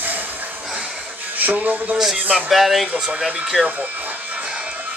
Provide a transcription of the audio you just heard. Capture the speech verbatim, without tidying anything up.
Shoulder over the wrist. See my bad ankle, so I gotta be careful.